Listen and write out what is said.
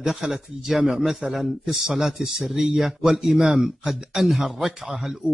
دخلت الجامع مثلا في الصلاة السرية والإمام قد أنهى الركعة الأولى.